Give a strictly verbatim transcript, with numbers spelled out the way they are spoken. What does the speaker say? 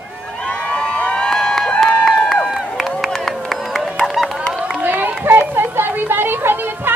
Merry Christmas, everybody, from the